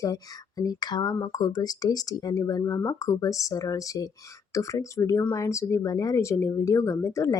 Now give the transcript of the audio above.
જાય અને ખાવામાં ખૂબ જ ટેસ્ટી અને બનવામાં ખૂબ જ સરળ છે. તો ફ્રેન્ડ્સ, વિડીયોમાં એન્ડ સુધી બન્યા રહેજો અને વિડીયો ગમે તો લાઈક.